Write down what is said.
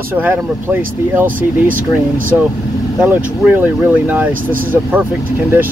Also had them replace the LCD screen, so that looks really, really nice. This is a perfect condition.